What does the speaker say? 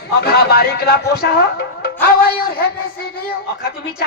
अखा बारीकला पोसा हो. How are you? Happy see you. अखा तुम्ही.